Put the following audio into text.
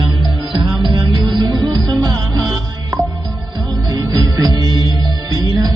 ชาวเมืองอยู่สุขสบาย2444ปีนั้น